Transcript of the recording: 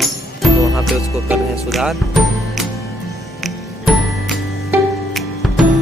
तो वहाँ पे उसको कर रहे हैं सुधार।